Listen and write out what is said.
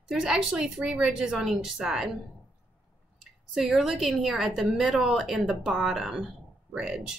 There's actually three ridges on each side. So you're looking here at the middle and the bottom ridge.